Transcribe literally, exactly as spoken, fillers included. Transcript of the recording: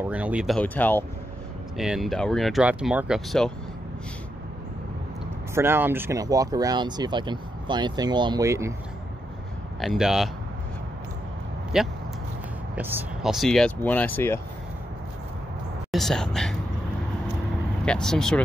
We're gonna leave the hotel and uh, we're gonna drive to Marco. So for now, I'm just gonna walk around, see if I can find anything while I'm waiting. And uh, yeah, guess I'll see you guys when I see you. This out. Got some sort of